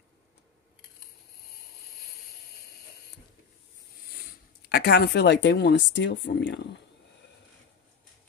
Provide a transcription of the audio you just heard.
I kind of feel like they want to steal from y'all.